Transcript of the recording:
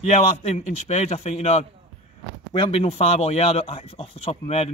Yeah, well, in spades, I think, you know, we haven't been on 5 all year off the top of my head.